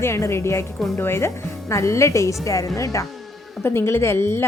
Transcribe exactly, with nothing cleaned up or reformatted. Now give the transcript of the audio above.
റെഡിയാക്കി കൊണ്ടുപോയത്. നല്ല ടേസ്റ്റായിരുന്നു കേട്ടോ. അപ്പം നിങ്ങളിതെല്ലാം.